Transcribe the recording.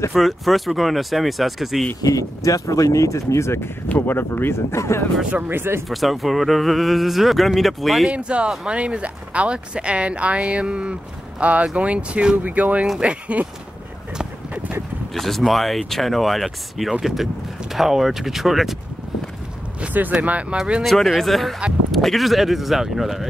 First, we're going to Sammy's house because he desperately needs his music for whatever reason. For some reason. For whatever reason. We're gonna meet up Lee. My name is Alex, and I am going to be going. This is my channel, Alex. You don't get the power to control it. Seriously, my real name is Edward. I can just edit this out, you know that, right?